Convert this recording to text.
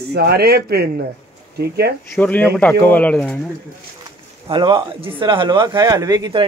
सारे पिन है, ठीक है। शुरलियाँ पटाखों वाला डिजाइन है। हलवा जिस तरह हलवा खाए हलवे की तरह।